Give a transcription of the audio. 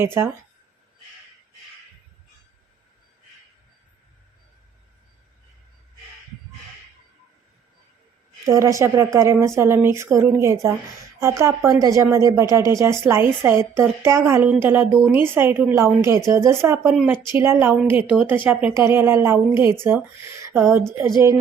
घ्यायचा. तर अशा प्रकारे मसाला मिक्स करून घ्यायचा. आता आपण त्याच्यामध्ये बटाट्याच्या स्लाईस आहेत तर त्या घालून त्याला दोन्ही साईडहून लावून घ्यायचं. जसं आपण मच्छीला लावून घेतो तशा प्रकारे याला लावून घ्यायचं. जे.